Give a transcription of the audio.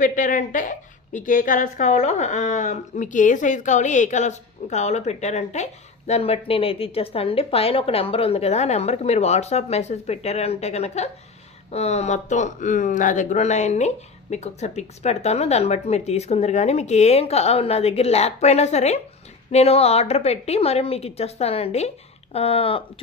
పెట్టారంటే మీకు ఏ కలర్స్ కావాలో, మీకు ఏ సైజ్ కావాలో, ఏ కలర్స్ కావాలో పెట్టారంటే దాన్ని బట్టి నేనైతే ఇచ్చేస్తానండి. పైన ఒక నెంబర్ ఉంది కదా, ఆ నెంబర్కి మీరు వాట్సాప్ మెసేజ్ పెట్టారంటే కనుక మొత్తం నా దగ్గర ఉన్నాయన్నీ మీకు ఒకసారి పిక్స్ పెడతాను, దాన్ని బట్టి మీరు తీసుకుందరు. కానీ మీకు ఏం నా దగ్గర లేకపోయినా సరే నేను ఆర్డర్ పెట్టి మరి మీకు ఇచ్చేస్తానండి.